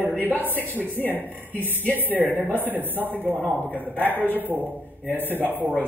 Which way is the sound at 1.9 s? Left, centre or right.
Right.